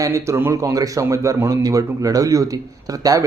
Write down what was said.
यांनी तृणमूल काँग्रेसच्या उमेदवार म्हणून निवडणूक लढवली होती. तर त्यावेळी.